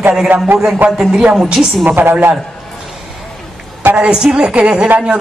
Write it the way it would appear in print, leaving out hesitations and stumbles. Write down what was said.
De Gran Burga, en cual tendría muchísimo para hablar. Para decirles que desde el año